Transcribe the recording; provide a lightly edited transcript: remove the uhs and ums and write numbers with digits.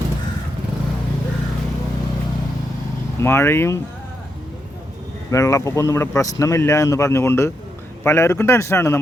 മഴയും വെള്ളപ്പൊക്കമൊന്നും ഇവിടെ പ്രശ്നമില്ല എന്ന് പറഞ്ഞുകൊണ്ട് പലർക്കും ടെൻഷനാണ്.